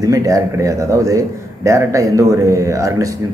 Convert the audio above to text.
எதுவுமே டேரக்ட் கிடையாது. அதாவது டேரெக்டாக எந்த ஒரு ஆர்கனைசேஷன்.